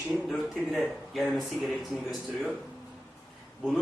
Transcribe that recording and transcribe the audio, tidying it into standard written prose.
Dörtte bire gelmesi gerektiğini gösteriyor. Bunun